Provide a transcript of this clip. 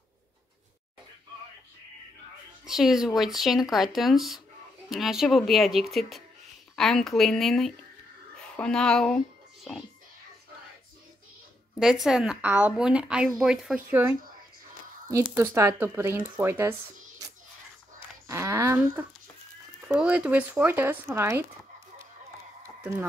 She's watching cartoons. She will be addicted. I'm cleaning for now. So that's an album I bought for her. Need to start to print photos and fill it with photos, right?